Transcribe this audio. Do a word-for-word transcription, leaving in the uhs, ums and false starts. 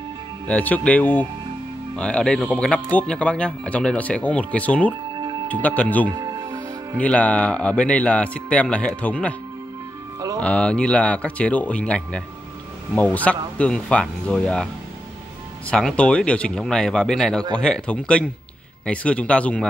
Đây là trước đê u. Đấy, ở đây nó có một cái nắp cốp nhé các bác nhé. Ở trong đây nó sẽ có một cái số nút chúng ta cần dùng. Như là ở bên đây là system là hệ thống này, à, như là các chế độ hình ảnh này, màu sắc tương phản rồi à, sáng tối điều chỉnh trong này. Và bên này nó có hệ thống kênh. Ngày xưa chúng ta dùng.